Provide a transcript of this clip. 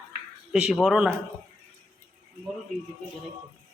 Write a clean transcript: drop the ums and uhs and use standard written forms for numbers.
বেশি বড় না। বড় ডিউটি করে রেখে।